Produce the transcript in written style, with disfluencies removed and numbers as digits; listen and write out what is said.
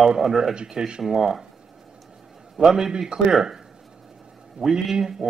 Under education law. Let me be clear. We will